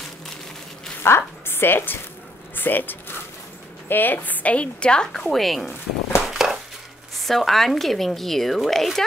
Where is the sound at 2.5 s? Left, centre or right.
Left.